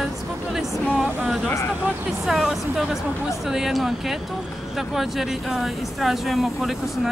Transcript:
Skupili smo dosta potpisa, osim toga smo pustili jednu anketu, također istražujemo koliko su